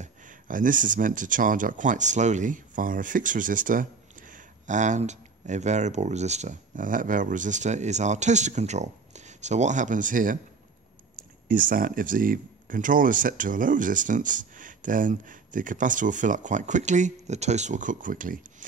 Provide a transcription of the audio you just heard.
And this is meant to charge up quite slowly via a fixed resistor and a variable resistor. Now that variable resistor is our toaster control. So what happens here is that if the control is set to a low resistance, then the capacitor will fill up quite quickly, the toast will cook quickly.